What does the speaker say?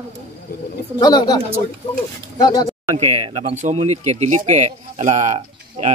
Ke labangso amonit ke Dilip ke la.